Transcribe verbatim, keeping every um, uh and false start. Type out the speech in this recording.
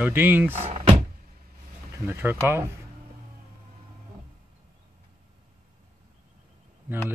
No dings. Turn the truck off. Now.